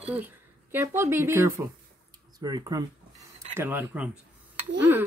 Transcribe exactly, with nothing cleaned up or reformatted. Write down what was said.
Careful, baby. Be careful. It's very crumb. Got a lot of crumbs. Mm.